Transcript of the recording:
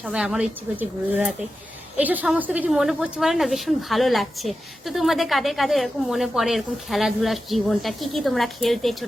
সবাই, আমারও ইচ্ছে করছে ঘুরে বেড়াতে। এইসব সমস্ত কিছু মনে পড়ছে বলে না, ভীষণ ভালো লাগছে। তো তোমাদের কাদের কাদের এরকম মনে পড়ে এরকম খেলাধুলার জীবনটা, কি কি তোমরা খেলতে?